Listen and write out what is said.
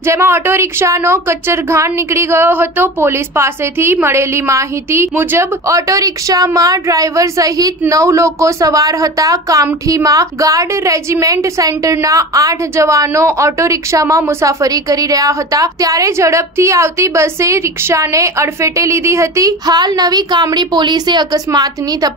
જેમાં ઓટો રિક્ષાનો કચ્ચરઘાણ નીકળી ગયો હતો. પોલીસ પાસેથી મળેલી માહિતી મુજબ ઓટો રિક્ષામાં ડ્રાઈવર સહિત 9 લોકો સવાર હતા. કામઠીમાં ગાર્ડ રેજિમેન્ટ સેન્ટરના 8 જવાનો ઓટો રિક્ષામાં મુસાફરી કરી રહ્યા હતા, ત્યારે ઝડપથી આવતી બસે રિક્ષાને અડફેટે લીધી હતી. હાલ નવી કામડી પોલીસે અકસ્માતની